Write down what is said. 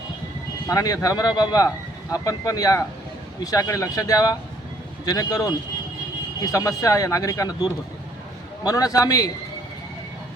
माननीय धर्मराव बाबा, आपण पण या विषयाकडे लक्ष द्यावा, जेणेकरून ही समस्या या नागरिकांना दूर होते. म्हणूनच आम्ही.